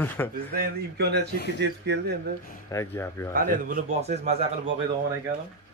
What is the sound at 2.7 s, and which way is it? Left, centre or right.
Speech, centre.